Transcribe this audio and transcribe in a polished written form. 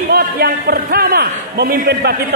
Yang pertama memimpin bagi.